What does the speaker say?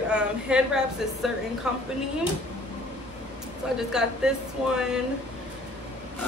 Head wraps is certain company. So I just got this one.